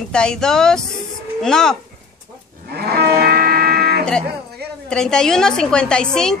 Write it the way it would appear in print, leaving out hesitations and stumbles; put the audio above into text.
32, no. 31 55.